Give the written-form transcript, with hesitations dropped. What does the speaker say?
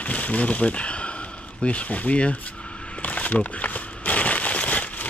It's a little bit worse for wear. Look.